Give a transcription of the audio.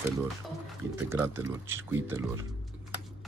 Integratelor, circuitelor.